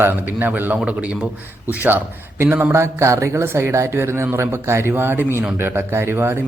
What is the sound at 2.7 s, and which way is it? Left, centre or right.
A man's voice, right.